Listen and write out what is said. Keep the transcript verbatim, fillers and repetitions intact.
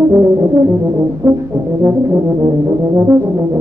(no speech)